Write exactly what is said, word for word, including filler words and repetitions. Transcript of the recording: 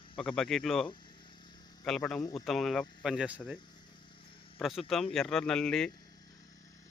ఒక బకెట్లో కలపడం ఉత్తమంగా పనిచేస్తుంది. ప్రస్తుతం ఎర్ర నల్లి.